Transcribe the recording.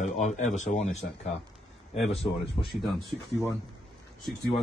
I'm ever so honest, that car. Ever so honest. What's she done? 61.